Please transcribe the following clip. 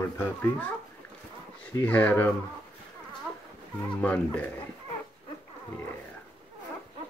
Puppies. She had them Monday. Yeah.